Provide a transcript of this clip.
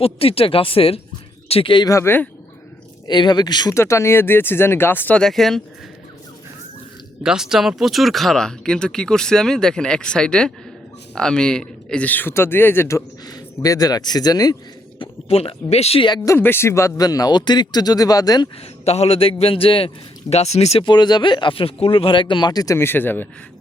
প্রত্যেকটা গাছের ঠিক এইভাবে এইভাবে কি সুতাটা নিয়ে দিয়েছি জানি। গাছটা দেখেন, গাছটা আমার প্রচুর খাড়া, কিন্তু কি করছি আমি দেখেন, এক সাইডে আমি এই যে সুতা দিয়ে এই যে বেঁধে রাখছি, জানি বেশি, একদম বেশি বাঁধবেন না। অতিরিক্ত যদি বাঁধেন তাহলে দেখবেন যে গাছ নিচে পড়ে যাবে, আপনার কুলের ভাড়া একদম মাটিতে মিশে যাবে।